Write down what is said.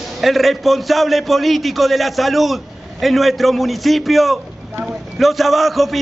El responsable político de la salud en nuestro municipio, los abajo.